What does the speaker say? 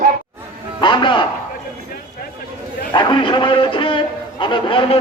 আমরা এখনই সময় রয়েছে, আমরা ধর্ম।